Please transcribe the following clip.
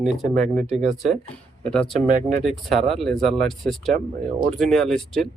নিচে ম্যাগনেটিক আছে, এটা হচ্ছে ম্যাগনেটিক ছাড়া laser light system, original steel.